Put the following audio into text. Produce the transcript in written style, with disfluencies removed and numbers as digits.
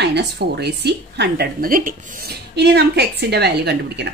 Minus 4ac 100 എന്ന് കിട്ടി. ഇനി നമുക്ക് എക്സിന്റെ വാല്യൂ കണ്ടുപിടിക്കണം.